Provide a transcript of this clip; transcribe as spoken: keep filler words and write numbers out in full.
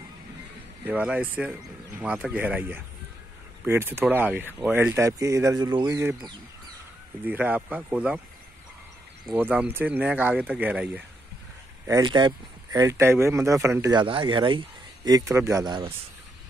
ये वाला, इससे वहाँ तक गहराई है, पेड़ से थोड़ा आगे। और एल टाइप के इधर जो लोग हैं, ये दिख रहा है आपका गोदाम, गोदाम से नेक आगे तक गहराई है। L type L type है, मतलब फ्रंट ज़्यादा है, गहराई एक तरफ ज़्यादा है बस।